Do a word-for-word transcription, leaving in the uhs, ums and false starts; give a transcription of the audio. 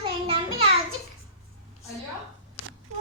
Birazcık. Alo.